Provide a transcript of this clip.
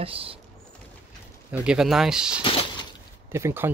It'll give a nice different